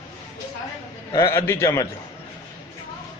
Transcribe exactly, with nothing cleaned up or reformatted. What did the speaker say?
ایہہ ادھی چمچ۔